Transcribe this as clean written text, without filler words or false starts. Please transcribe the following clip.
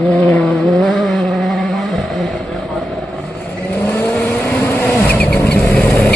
(no speech)